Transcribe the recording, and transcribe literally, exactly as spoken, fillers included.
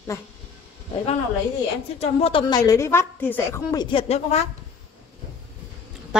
Này. Đấy, bác nào lấy thì em ship cho, mua tầm này lấy đi vắt thì sẽ không bị thiệt nhé các bác.